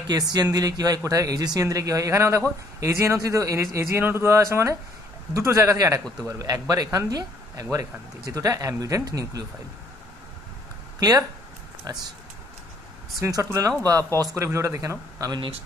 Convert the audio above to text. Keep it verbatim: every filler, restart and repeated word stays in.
KCN দিলে কি হয়, কোথায় এজিসিএন দিলে কি হয়। এখানেও দেখো AgNO three AgNO two দেওয়া আছে, মানে দুটো জায়গা থেকে অ্যাটাক করতে পারবে, একবার এখান দিয়ে, একবার এখান দিয়ে, যেহেতু এটা অ্যাম্বিডেন্ট নিউক্লিওফাইল। ক্লিয়ার? আচ্ছা, স্ক্রিনশট তুলে নাও বা পজ করে ভিডিওটা দেখে নাও। আমি নেক্সট।